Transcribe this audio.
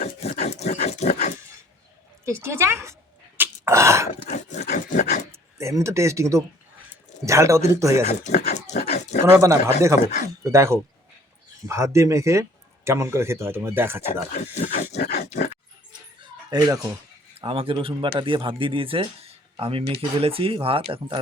Tasty হয়েছে। এমনি তো টেস্টি, কিন্তু ঝালটা অতিরিক্ত হয়ে গেছে। কোনো ব্যাপার না, ভাত দিয়ে খাবো। তো দেখো ভাত দিয়ে মেখে কেমন করে খেতে হয় তোমায় দেখাচ্ছি, দাঁড়া। এই দেখো আমাকে রসুন বাটা দিয়ে ভাত দিয়ে দিয়েছে, আমি মেখে ফেলেছি ভাত। এখন।